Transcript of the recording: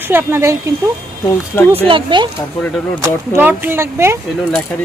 আপনাদের কিন্তু টুলস লাগবে, তারপর এটা হলো ডট ডট লাগবে, এলো লেখার।